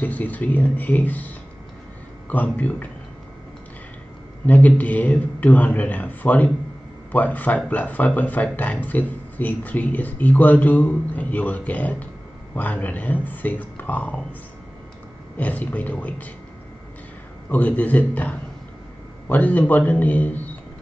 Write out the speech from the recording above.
63 and x. Compute. Negative 240.5 plus 5.5 times 63 is equal to, you will get 106 pounds estimated weight. Okay, this is done. What is important is